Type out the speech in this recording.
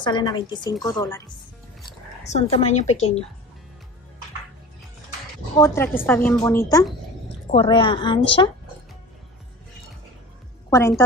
Salen a $25. Son tamaño pequeño. Otra que está bien bonita, correa ancha, 40